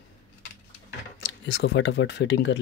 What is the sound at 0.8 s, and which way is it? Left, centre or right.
Speech, left.